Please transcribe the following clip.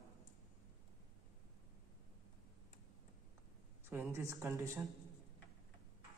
So in this condition.